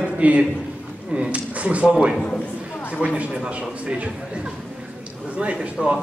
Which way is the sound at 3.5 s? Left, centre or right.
Right.